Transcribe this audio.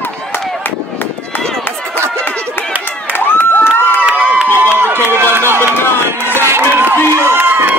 Kickoff recovered by number 9. He's at midfield.